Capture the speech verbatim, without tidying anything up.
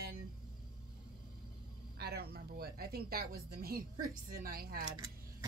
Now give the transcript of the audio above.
I don't remember what. I think that was the main reason I had.